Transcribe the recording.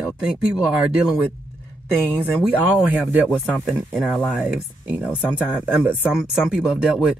I think people are dealing with things, and we all have dealt with something in our lives. You know, sometimes, but some people have dealt with